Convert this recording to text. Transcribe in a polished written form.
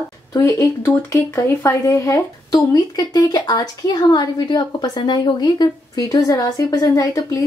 तो ये एक दूध के कई फायदे हैं। तो उम्मीद करते हैं कि आज की हमारी वीडियो आपको पसंद आई होगी। अगर वीडियो जरा सी पसंद आई तो प्लीज।